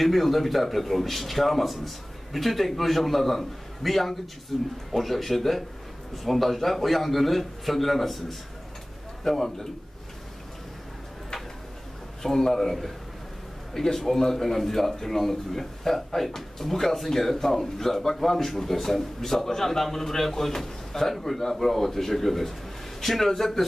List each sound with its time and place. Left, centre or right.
0.0 s a man's voice: centre
12.2 s speech: centre
13.9 s speech: centre